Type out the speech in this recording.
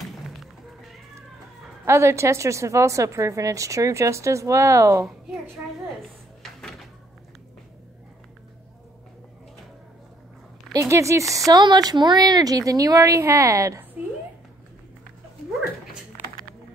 Other testers have also proven it's true just as well. Here, try this. It gives you so much more energy than you already had. See? It worked.